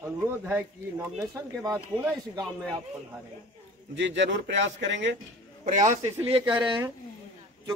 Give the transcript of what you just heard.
अनुरोध है कि नॉमिनेशन के बाद पुनः इस गांव में आप पधारेंगे। जी जरूर प्रयास करेंगे। प्रयास इसलिए कह रहे हैं।